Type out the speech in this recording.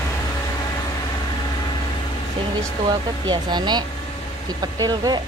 Sing wis tua ke biasane dipetil ke.